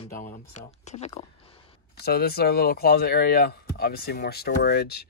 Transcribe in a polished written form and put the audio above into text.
I'm done with them, so. Typical. So this is our little closet area. Obviously more storage.